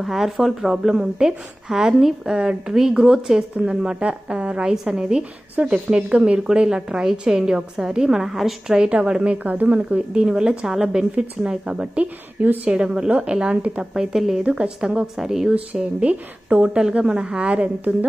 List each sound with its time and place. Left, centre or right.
0.0 s a woman's voice: centre
8.7 s a woman's voice: right
9.8 s a woman's voice: right
12.7 s a woman's voice: centre
13.9 s a woman's voice: centre
15.5 s a woman's voice: right